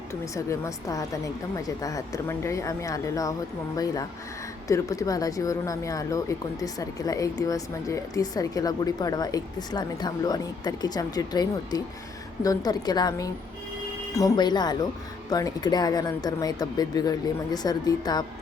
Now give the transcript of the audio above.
तुम्ही सगळे मस्त आहात आणि एकदम मजेत आहात. तर मंडळी, आम्ही आलेलो आहोत मुंबईला. तिरुपती बालाजीवरून आम्ही आलो 29 तारखेला. एक दिवस म्हणजे 30 तारखेला गुढीपाडवा, 31ला आम्ही थांबलो आणि 1 तारखेची आमची ट्रेन होती. 2 तारखेला आम्ही मुंबईला आलो. पण इकडे आल्यानंतर माझी तब्येत बिघडली, म्हणजे सर्दी, ताप.